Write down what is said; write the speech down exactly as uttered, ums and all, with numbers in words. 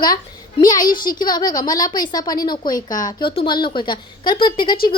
बघा, मी आयुष्य किंवा बघा, मला पैसा पाणी नको आहे का किंवा तुम्हाला नको आहे का? कारण प्रत्येकाची.